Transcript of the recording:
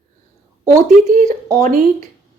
অতীতের অনেক।